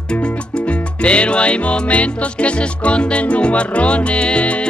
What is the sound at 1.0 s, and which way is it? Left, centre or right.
Music, left.